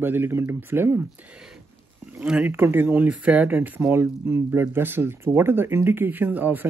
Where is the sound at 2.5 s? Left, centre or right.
Right.